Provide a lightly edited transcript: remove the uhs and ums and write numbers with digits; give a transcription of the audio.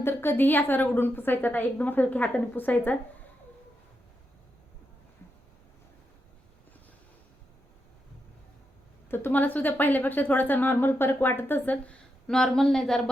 तर कधीही असा रगडून पुसायचा नाही, एकदम हलक्या हाताने पुसायचा. तर तुम्हाला सुद्धा पहिल्यापेक्षा थोडासा नॉर्मल फरक वाटत असेल, नॉर्मल नाही जरा.